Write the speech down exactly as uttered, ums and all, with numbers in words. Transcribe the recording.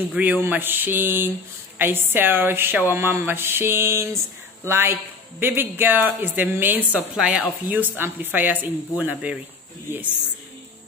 Grill machine. I sell shawarma machines. Like, baby girl is the main supplier of used amplifiers in Bonaberi. Yes.